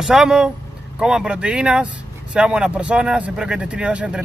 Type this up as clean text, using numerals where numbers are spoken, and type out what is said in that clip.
Los amo, coman proteínas, sean buenas personas, espero que este stream los haya entretenido.